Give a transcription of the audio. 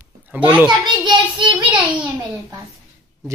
हाँ, बोलो। अभी जेसीबी नहीं है मेरे पास।